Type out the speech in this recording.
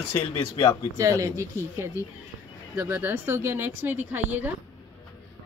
Cell base पे आपको इतने। चले जी, ठीक है जी, ज़बरदस्त हो गया। नेक्स्ट में दिखाइएगा।